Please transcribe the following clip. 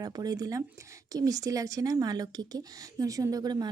পরিয়ে দিলাম। কি মিষ্টি লাগছে না মা লক্ষ্মীকে, সুন্দর করে মা।